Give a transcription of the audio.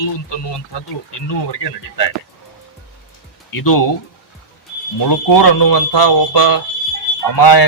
ಅಂತನ್ನುವಂಥದ್ದು ಇನ್ನೂವರೆಗೆ ನಡೀತಾ ಇದೆ. ಇದು ಮುಳುಕೂರ್ ಅನ್ನುವಂಥ ಒಬ್ಬ ಅಮಾಯಕ.